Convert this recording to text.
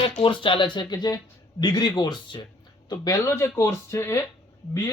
Course ચાલે છે કે જે ડિગ્રી કોર્સ છે. તો પહેલો જે કોર્સ છે એ બી.